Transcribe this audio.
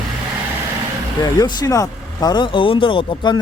예, 역시나 다른 어원들하고 똑같네요.